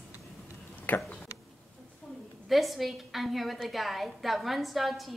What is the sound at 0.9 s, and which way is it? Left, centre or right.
Speech, left.